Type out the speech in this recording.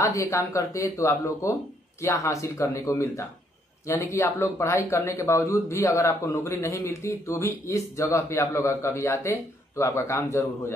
ये काम करते तो आप लोग को क्या हासिल करने को मिलता। यानी कि आप लोग पढ़ाई करने के बावजूद भी अगर आपको नौकरी नहीं मिलती तो भी इस जगह पे आप लोग कभी आते तो आपका काम जरूर हो जाता।